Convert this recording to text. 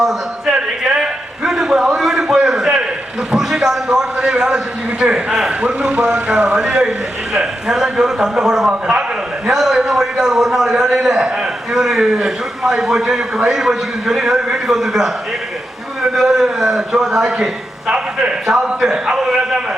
சரி, எங்க? வீட்டுக்கு போய், அவர் வீட்டுக்கு போயிடுறது. சரி. இந்த புருஷக்காரன் தோட்டத்திலே வேலை செஞ்சுக்கிட்டு ஒன்றும் வழியே இல்லை. இல்ல. நெல்லஞ்சோறு கண்ட கூட பார்க்கல. பாக்குறதில்ல. நேரம் என்ன பண்ணிட்டாரு, ஒரு நாள் வேலையில இவரு சுருக்கமாகி போச்சு, இவருக்கு வயிறு போச்சுக்குன்னு சொல்லி நேரம் வீட்டுக்கு வந்திருக்கிறார். வீட்டுக்கு. இவங்க ரெண்டு பேரும் சோறு ஆக்கி சாப்பிட்டு சாப்பிட்டு அவங்க பேசாம.